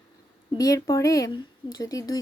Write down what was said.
বিয়ের পরে যদি দুই